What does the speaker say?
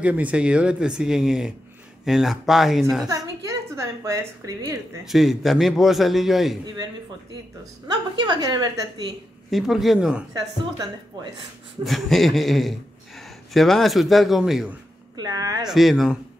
Que mis seguidores te siguen en las páginas. Si tú también quieres, tú también puedes suscribirte. Sí, también puedo salir yo ahí. Y ver mis fotitos. No, pues ¿quién va a querer verte a ti? ¿Y por qué no? Se asustan después. Se van a asustar conmigo. Claro. Sí, ¿no?